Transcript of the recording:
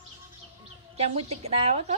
ចាំមួយទឹកក្តៅកូន។